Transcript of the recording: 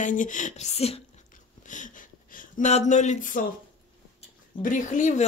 Они все на одно лицо. Брехливые.